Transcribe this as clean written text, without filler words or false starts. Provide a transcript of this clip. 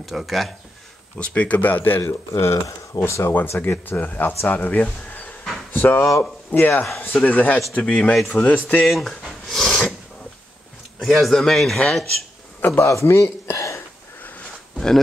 Okay, we'll speak about that also once I get outside of here. So yeah, so there's a hatch to be made for this thing. Here's the main hatch above me, and